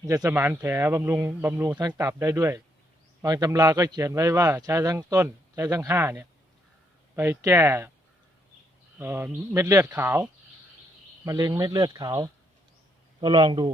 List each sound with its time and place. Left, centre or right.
0.0 s speech: centre
9.0 s speech: centre
11.3 s a man's voice: centre